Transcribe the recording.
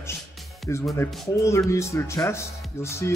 Is when they pull their knees to their chest, you'll see